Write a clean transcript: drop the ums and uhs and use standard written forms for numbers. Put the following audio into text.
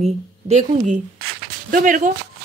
देखूंगी, दो मेरे को।